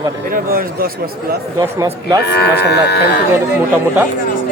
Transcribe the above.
এটার বয়স 10 মাস প্লাস। 10 মাস প্লাস, মাশাআল্লাহ, ঠ্যাং অনেক মোটা মোটা।